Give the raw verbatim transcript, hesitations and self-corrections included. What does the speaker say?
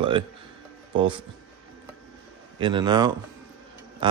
Both in and out.